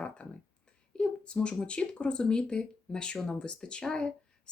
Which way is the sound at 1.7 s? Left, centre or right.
Left.